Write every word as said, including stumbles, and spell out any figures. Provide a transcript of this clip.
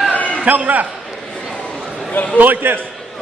Tell the ref. Go like this.